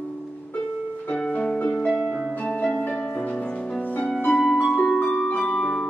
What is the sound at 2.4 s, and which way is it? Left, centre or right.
Music, left.